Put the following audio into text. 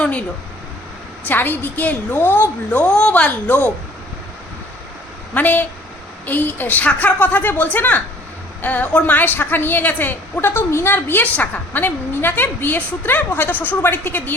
নিল? চারিদিকে লোভ, লোভ আর লোভ। মানে এই শাখার কথা যে বলছে না, ওর মায়ের শাখা নিয়ে গেছে, ওটা তো মিনার বিয়ের শাখা, মানে মিনাকে বিয়ের সূত্রে হয়তো শ্বশুর বাড়ির থেকে দিয়ে।